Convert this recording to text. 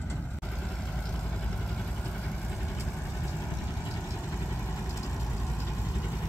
(no speech)